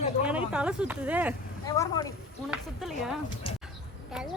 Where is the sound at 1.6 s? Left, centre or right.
Centre.